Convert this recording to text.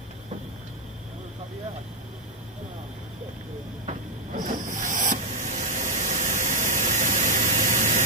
Trzeba jechać.